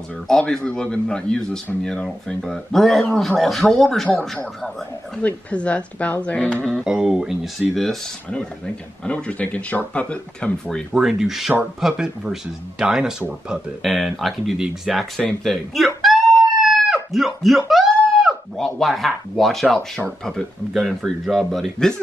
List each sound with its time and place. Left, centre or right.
0.3 s speech: centre
5.2 s speech: centre
6.8 s speech: centre
9.0 s speech: centre
11.0 s speech: centre
16.0 s a sound: centre
18.8 s speech: centre